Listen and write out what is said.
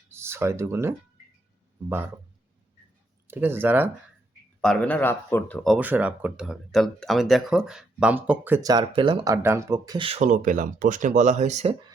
6 দুগুণে 12। ঠিক আছে, যারা পারবে না রাফ করতে, অবশ্যই রাফ করতে হবে। তাহলে আমি দেখো বাম পক্ষে 4 পেলাম আর ডান পক্ষে 16 পেলাম। প্রশ্নে বলা হয়েছে।